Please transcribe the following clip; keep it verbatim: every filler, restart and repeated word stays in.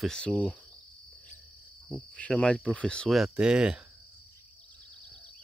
Professor, vou chamar de professor é até.